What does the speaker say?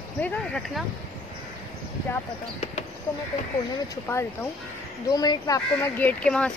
मेरा रखना क्या पता, इसको मैं कहीं कोने में छुपा देता हूँ। 2 मिनट में आपको मैं गेट के वहाँ से।